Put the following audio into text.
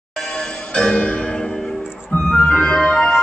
(no speech)